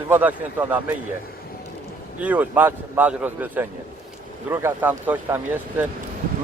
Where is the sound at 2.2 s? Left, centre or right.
Centre.